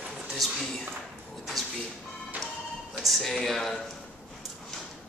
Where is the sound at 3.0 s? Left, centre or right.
Centre.